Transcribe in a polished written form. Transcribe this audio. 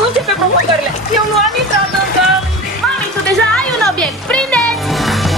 Începe provocările. Eu nu am intrat încă. Mami, tu deja ai un obiect. Prinde!